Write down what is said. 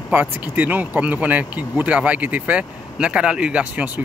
Pati kite nou, kòm nou konnen ki gwo travay ki te fè nan kanal irigasyon sou.